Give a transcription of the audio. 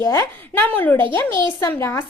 நம்மளுடைய மேசம் ராசி.